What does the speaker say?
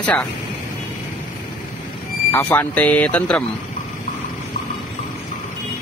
Avante Tentrem.